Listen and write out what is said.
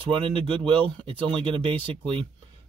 Run into Goodwill. It's only going to basically